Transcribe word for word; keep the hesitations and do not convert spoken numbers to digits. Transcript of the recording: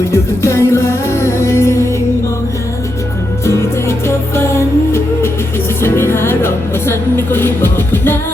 อยู่ข้างใจเลย มองหาคนที่ใจเธอฝัน ฉันไม่หาหรอกว่าฉันเป็นคนที่บอกนะ